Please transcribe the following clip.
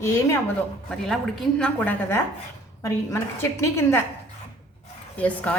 ఏమీ అవ్వదు. మరి ఇలా ఉడికించినా కూడా కదా, మరి మనకి చట్నీ కింద వేసుకోవాలి.